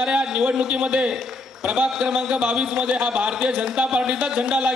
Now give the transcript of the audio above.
निवडणुकीमध्ये प्रभाग क्रमांक 22 मध्ये हा भारतीय जनता पार्टीचा झेंडा लागेल.